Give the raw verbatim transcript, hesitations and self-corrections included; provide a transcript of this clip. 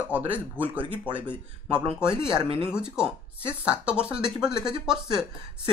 Otherwise ଭୁଲ କରିକି ପଳେଇବେ। ମୁଁ ଆପଣଙ୍କୁ କହିଲି, ୟାର ମିନିଂ ହେଉଛି କ'ଣ? ସେ ସାତ ବର୍ଷ ଦେଖିପାରୁଥିଲେ, ଲେଖାଯାଇଛି ଫର୍।